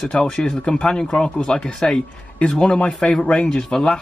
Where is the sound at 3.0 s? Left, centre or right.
Left.